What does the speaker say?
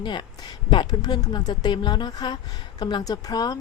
เนี่ยแบตเพื่อนๆกำลังจะเต็มแล้วนะคะกำลังจะพร้อม